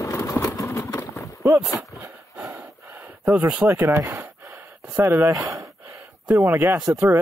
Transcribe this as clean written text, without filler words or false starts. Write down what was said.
Whoops! Those were slick and I decided I didn't want to gas it through it.